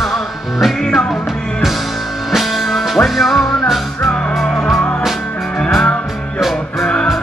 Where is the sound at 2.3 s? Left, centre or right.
Centre.